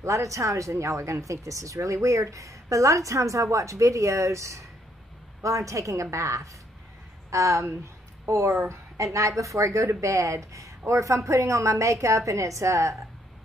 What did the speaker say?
A lot of times, and y'all are going to think this is really weird, but a lot of times I watch videos while I'm taking a bath, or at night before I go to bed, or if I'm putting on my makeup and it's a